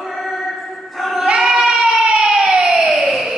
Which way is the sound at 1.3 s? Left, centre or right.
Centre.